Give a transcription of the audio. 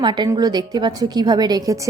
মাটনগুলো দেখতে পাচ্ছ কিভাবে রেখেছে।